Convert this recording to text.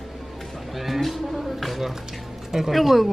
네, 들어가. 아이고, 아이고.